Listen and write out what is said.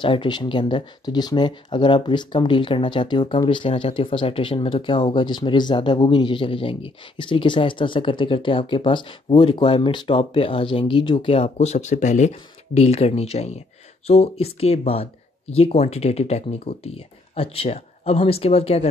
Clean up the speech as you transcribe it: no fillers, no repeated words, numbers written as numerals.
Iteration के अंदर, तो जिसमें अगर आप रिस्क कम डील करना चाहते हो और कम रिस्क लेना चाहते हो फर्स्ट आइट्रेशन में, तो क्या होगा, जिसमें रिस्क ज़्यादा है वो भी नीचे चले जाएंगे। इस तरीके से आहिस्ता आहिस्ता करते करते आपके पास वो रिक्वायरमेंट्स टॉप पे आ जाएंगी जो कि आपको सबसे पहले डील करनी चाहिए। सो इसके बाद ये क्वांटिटेटिव टेक्निक होती है। अच्छा, अब हम इसके बाद क्या करते